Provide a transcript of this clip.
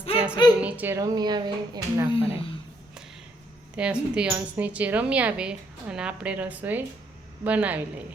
ત્યાં સુધી નીચે રમી આવે, એમ ના કરાય. ત્યાં સુધી અંશ નીચે રમી આવે અને આપણે રસોઈ બનાવી લઈએ.